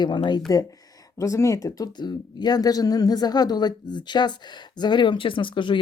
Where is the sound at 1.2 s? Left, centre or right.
Left.